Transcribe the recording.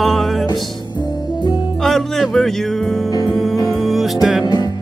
Arms, I'll never use them.